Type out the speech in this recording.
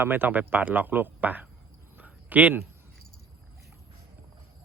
ไม่ต้องไปปัดหรอกลูกป่ะ กิน